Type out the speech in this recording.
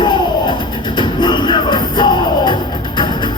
Will never fall!